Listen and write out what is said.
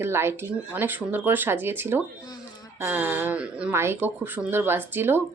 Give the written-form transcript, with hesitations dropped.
Lighting অনেক সুন্দর করে সাজিয়েছিল, মাইকও খুব সুন্দর বাজছিল।